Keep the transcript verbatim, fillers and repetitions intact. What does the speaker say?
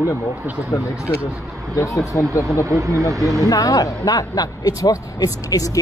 Macht, dann sagt der Nächste, dass du darfst jetzt von der, von der Brücke nicht mehr gehen. Nein, nein, nein, jetzt hast, es, es geht.